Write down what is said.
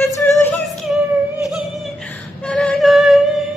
It's really scary. And I